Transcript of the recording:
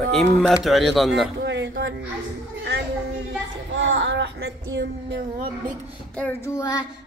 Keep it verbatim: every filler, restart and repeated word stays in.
وإما تعرضن تعرضن عنهم ابتغاء رحمة من ربك ترجوها.